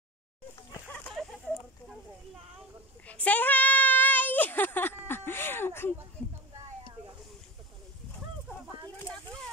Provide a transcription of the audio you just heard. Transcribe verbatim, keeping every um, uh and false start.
Say hi!